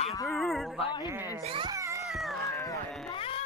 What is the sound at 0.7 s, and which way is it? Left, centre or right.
Speech, left.